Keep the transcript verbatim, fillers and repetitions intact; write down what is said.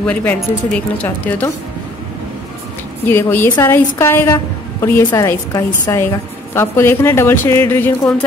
बार pencil से देखना चाहते हो तो ये देखो, ये सारा इसका आएगा और ये सारा इसका हिस्सा आएगा। तो आपको देखना है double shaded region कौन सा।